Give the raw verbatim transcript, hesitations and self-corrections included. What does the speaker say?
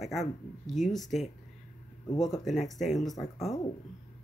Like, I used it, woke up the next day and was like, oh.